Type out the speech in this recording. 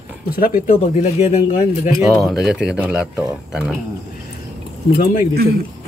Masarap ito pag dilagyan ng kan, lagayan. Oh, daghan tignan lato, oh, tanan. Mugamay gid siya.